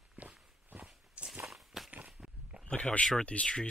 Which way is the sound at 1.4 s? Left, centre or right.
Centre.